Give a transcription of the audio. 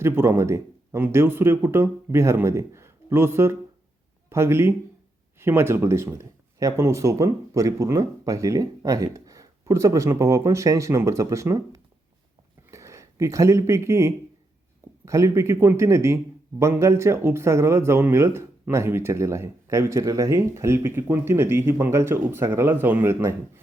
त्रिपुरामध्ये. आणि देवसूर्य कुठं? बिहारमध्ये. लोसर, फागली हिमाचल प्रदेशमध्ये. हे आपण उत्सव पण परिपूर्ण पाहिलेले आहेत. पुढचा प्रश्न पाहू आपण, 86 नंबरचा प्रश्न की खालीलपैकी कोणती नदी बंगालच्या उपसागराला जाऊन मिळत नाही विचारलेला आहे. काय विचारलेलं आहे? खालीलपैकी कोणती नदी ही बंगालच्या उपसागराला जाऊन मिळत नाही?